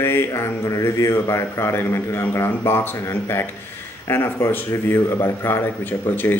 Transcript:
Today I'm going to review about a product. I'm going to unbox and unpack and of course review about a product which I purchased.